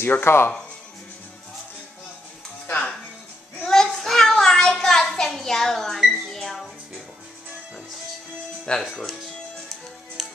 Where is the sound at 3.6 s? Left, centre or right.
Centre.